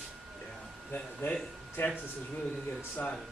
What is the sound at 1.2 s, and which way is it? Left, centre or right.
Speech, left.